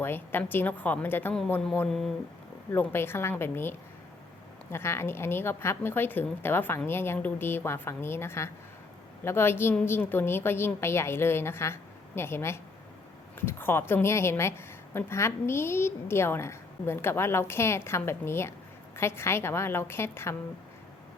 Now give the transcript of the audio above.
วยตามจริงแล้วขอบมันจะต้องมนมน ลงไปข้างล่างแบบนี้ นะคะ อันนี้ก็พับไม่ค่อยถึง แต่ว่าฝั่งนี้ยังดูดีกว่าฝั่งนี้นะคะ แล้วก็ยิ่งตัวนี้ก็ยิ่งไปใหญ่เลยนะคะ เนี่ยเห็นไหม ขอบตรงนี้เห็นไหมมันพับนิดเดียวนะเหมือนกับว่าเราแค่ทำแบบนี้คล้ายๆกับว่าเราแค่ทำ